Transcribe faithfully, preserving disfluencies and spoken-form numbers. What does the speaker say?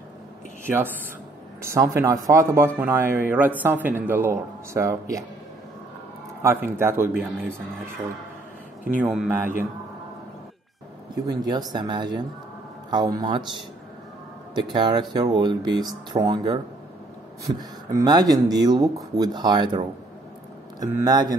It's just something I thought about when I read something in the lore. So yeah, I think that would be amazing actually. Can you imagine? You can just imagine how much the character will be stronger. Imagine Diluc with Hydro. Imagine.